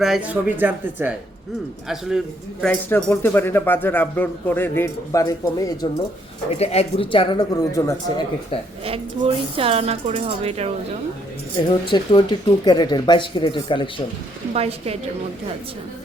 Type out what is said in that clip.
Price সবই জানতে চায়। আসলে প্রাইসটা বলতে পারি না, বাজার আপডাউন করে, রেট বাড়ে কমে, এজন্য। এটা 1 ভরি 4 আনা করে ওজন আছে এক একটা। 1 ভরি 4 আনা করে হবে এটার ওজন। এটা হচ্ছে 22 ক্যারেটের, 22 ক্যারেটের কালেকশন। 22 ক্যারেটের মধ্যে আছে।